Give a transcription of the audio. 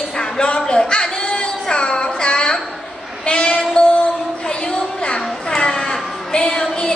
สามรอบเลย อ่ะหนึ่งสองสาม แมงมุมขยุ้มหลังคาแมวกิน